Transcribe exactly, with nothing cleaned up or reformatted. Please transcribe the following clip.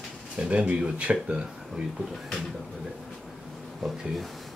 And then we will check the, we put the hand up like that. Okay.